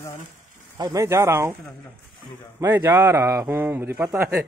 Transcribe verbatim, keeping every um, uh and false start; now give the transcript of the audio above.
भाई मैं जा रहा हूँ, मैं जा रहा हूँ, मुझे पता है।